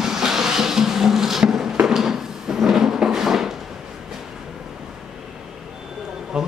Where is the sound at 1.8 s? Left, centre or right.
Centre.